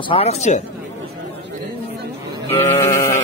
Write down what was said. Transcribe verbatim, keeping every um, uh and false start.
Sariqchi?